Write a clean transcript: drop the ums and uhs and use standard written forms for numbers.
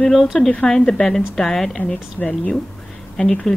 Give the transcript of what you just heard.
We will also define the balanced diet and its value, and it will